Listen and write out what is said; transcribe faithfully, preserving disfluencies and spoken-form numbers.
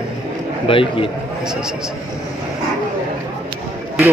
भाई की। अच्छा अच्छा अच्छा।